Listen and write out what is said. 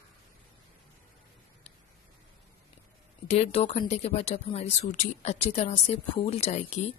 1.5-2 घंटे के बाद जब हमारी सूजी अच्छी तरह से फूल जाएगी।